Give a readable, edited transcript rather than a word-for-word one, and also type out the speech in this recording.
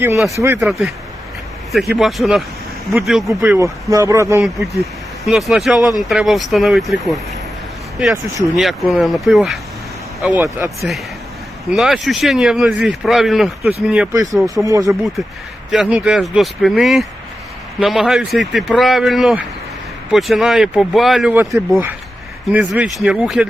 У нас витрати. Це хіба що на бутилку пива на обратному путі. Но спочатку треба встановити рекорд. Я шучу, ніякого не на пива. А от, а цей. На ощущення в нозі, правильно хтось мені описував, що може бути тягнути аж до спини. Намагаюся йти правильно, починає побалювати, бо незвичні рухи.